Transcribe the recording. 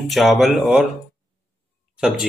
चावल और सब्जी।